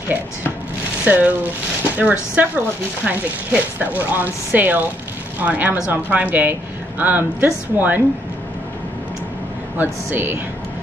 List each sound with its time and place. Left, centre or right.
1.0 s speech: centre
9.8 s speech: right